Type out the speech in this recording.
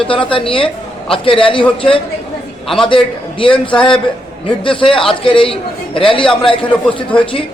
সচেতনতা নিয়ে আজকে র্যালি হচ্ছে। আমাদের ডিএম সাহেব নির্দেশে আজকের এই র্যালি আমরা এখানে উপস্থিত হয়েছি।